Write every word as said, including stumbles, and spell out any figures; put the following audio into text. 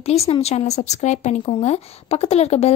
Please நம்ம சேனலை subscribe பண்ணிக்கோங்க. பக்கத்தில் இருக்க பெல்.